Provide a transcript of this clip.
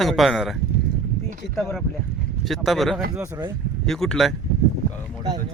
पळणार आहे? ती चित्ताबर आपल्या. चित्ता बरं. वासरू आहे. ही कुठला आहे?